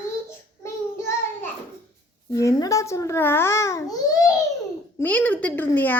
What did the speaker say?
என்னடா சொல்கிற? மீன் வித்துட்டு இருந்தியா?